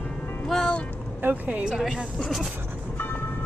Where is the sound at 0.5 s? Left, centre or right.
Centre.